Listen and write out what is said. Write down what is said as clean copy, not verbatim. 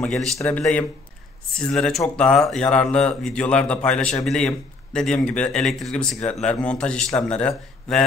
Geliştirebileyim. Sizlere çok daha yararlı videolar da paylaşabileyim. Dediğim gibi elektrikli bisikletler, montaj işlemleri ve